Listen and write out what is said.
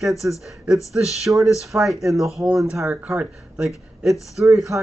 It's the shortest fight in the whole entire card. Like, it's 3 o'clock.